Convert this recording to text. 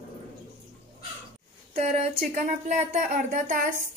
तर चिकन आपलं आता अर्धा तास.